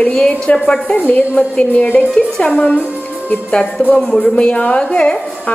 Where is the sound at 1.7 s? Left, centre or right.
Left.